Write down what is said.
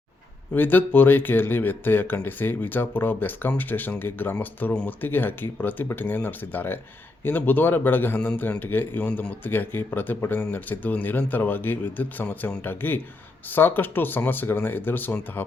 ವಿದ್ಯುತ್ ಪೂರೈಕೆಯಲ್ಲಿ ವ್ಯತ್ಯಯ ಖಂಡಿಸಿ ವಿಜಾಪುರ ಬೆಸ್ಕಾಂ ಸ್ಟೇಷನ್ಗೆ ಗ್ರಾಮಸ್ಥರು ಮುತ್ತಿಗೆ ಹಾಕಿ ಪ್ರತಿಭಟನೆ ನಡೆಸಿದ್ದಾರೆ. ಇನ್ನು ಬುಧವಾರ ಬೆಳಗ್ಗೆ 11 ಗಂಟೆಗೆ ಈ ಒಂದು ಮುತ್ತಿಗೆ ಹಾಕಿ ಪ್ರತಿಭಟನೆ ನಡೆಸಿದ್ದು, ನಿರಂತರವಾಗಿ ವಿದ್ಯುತ್ ಸಮಸ್ಯೆ ಉಂಟಾಗಿ ಸಾಕಷ್ಟು ಸಮಸ್ಯೆಗಳನ್ನು ಎದುರಿಸುವಂತಹ.